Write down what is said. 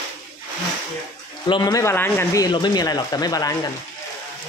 ลมมันไม่ balance กันพี่ลมไม่มีอะไรหรอกแต่ไม่ balance กัน